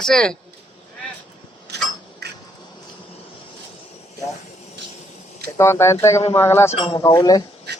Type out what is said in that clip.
Kasi. Ito, antay-antay kami mga kalas kung makahuli.